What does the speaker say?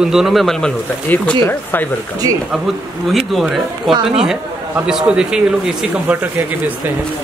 उन दोनों में मलमल होता है, एक होता है फाइबर का। अब वो वही दोहर है, कॉटन ही है। अब इसको देखिए, ये लोग एसी कंफर्टर कह के बेचते हैं।